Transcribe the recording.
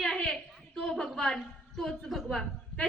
आहे तो भगवान, तोच भगवान. काय?